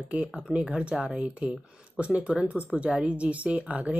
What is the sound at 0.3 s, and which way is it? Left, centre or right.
Speech, centre.